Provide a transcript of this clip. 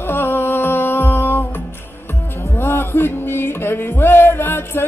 Walk with me everywhere that I